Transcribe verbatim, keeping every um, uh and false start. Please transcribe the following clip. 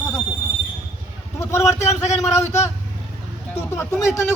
तुम्हाला सांगतो, तुम्हाला तुम्हाला वाटतं का आम्ही सगळ्यांनी मारावं इथं? तू- तुम्ही इथं.